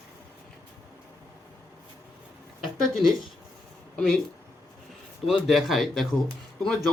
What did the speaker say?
একটা জিনিস আমি তোমাদের দেখাই, দেখো তোমরা।